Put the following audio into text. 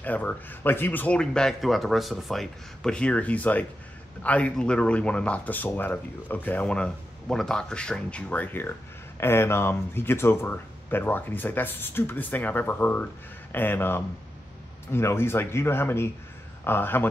Ever. Like, he was holding back throughout the rest of the fight, but here he's like, I literally want to knock the soul out of you. Okay, I want to Doctor Strange you right here. And he gets over Badrock, and he's like, that's the stupidest thing I've ever heard. And, you know, he's like, do you know how much